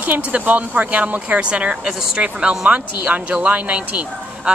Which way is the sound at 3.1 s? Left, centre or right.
Right.